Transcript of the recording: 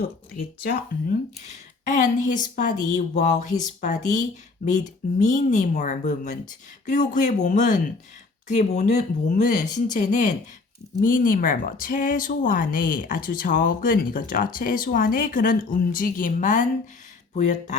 되겠죠? And his body, while his body made minimal movement. 그리고 그의 몸은, 신체는 minimal, 뭐 최소한의 아주 적은 이거죠. 최소한의 그런 움직임만 보였다.